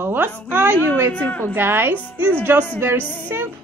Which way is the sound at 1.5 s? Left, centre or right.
Right.